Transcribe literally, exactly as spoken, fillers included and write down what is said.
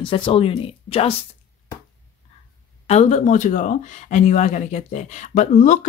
That's all you need. Just a little bit more to go, and you are gonna get there. But look